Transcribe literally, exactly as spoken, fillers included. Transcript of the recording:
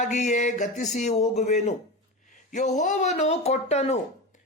ಗತಿಸಿ ಹೋಗುವೆನು. ಯೆಹೋವನು ಕೊಟ್ಟನು.